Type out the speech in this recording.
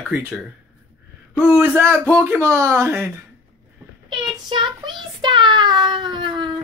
Creature. Who is that Pokemon? It's Shaquista!